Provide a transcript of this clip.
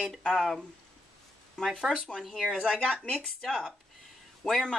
My first one here is I got mixed up where my